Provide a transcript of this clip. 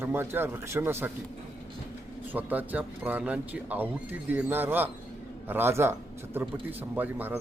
धर्माच्या रक्षणासाठी स्वतःच्या प्राणांची आहुती देणारा राजा छत्रपती संभाजी महाराज.